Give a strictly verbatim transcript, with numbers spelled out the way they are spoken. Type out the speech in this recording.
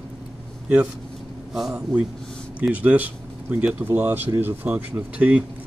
If uh, we use this, we can get the velocity as a function of t.